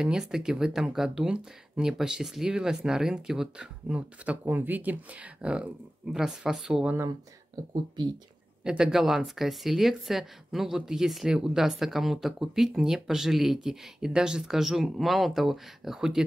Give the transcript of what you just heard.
Наконец-таки в этом году мне посчастливилось на рынке вот, ну, в таком виде, в расфасованном купить. Это голландская селекция. Ну вот, если удастся кому-то купить, не пожалейте. И даже скажу, мало того, хоть